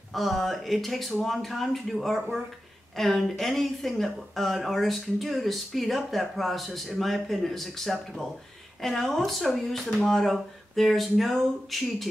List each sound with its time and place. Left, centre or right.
0.1 s speech: centre